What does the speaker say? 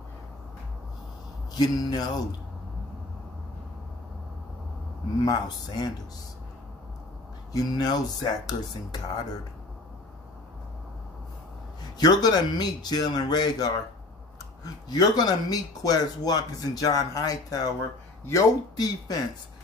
You know Miles Sanders. You know Zach Ertz and Goedert. You're going to meet Jalen Reagor. You're going to meet Quez Watkins and John Hightower. Your defense.